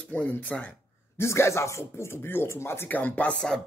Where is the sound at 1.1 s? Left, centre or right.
Left.